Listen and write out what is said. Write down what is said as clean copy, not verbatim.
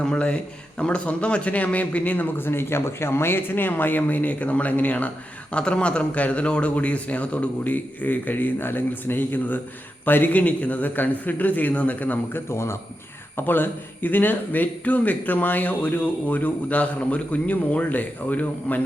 നമ്മളെ നമ്മുടെ സ്വന്തം അച്ഛനെയും അമ്മയും പിന്നെയും നമുക്ക് സ്നേഹിക്കാം. പക്ഷേ അമ്മായിയച്ഛനെയും അമ്മായി അമ്മേനെയൊക്കെ നമ്മളെങ്ങനെയാണ് അത്രമാത്രം കരുതലോടുകൂടി സ്നേഹത്തോടു കൂടി കഴിയുന്ന അല്ലെങ്കിൽ സ്നേഹിക്കുന്നത്, പരിഗണിക്കുന്നത്, കൺസിഡർ ചെയ്യുന്നതെന്നൊക്കെ നമുക്ക് തോന്നാം. അപ്പോൾ ഇതിന് ഏറ്റവും വ്യക്തമായ ഒരു ഉദാഹരണം ഒരു കുഞ്ഞു മോളുടെ ഒരു